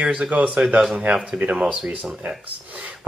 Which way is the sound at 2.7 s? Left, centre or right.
Right.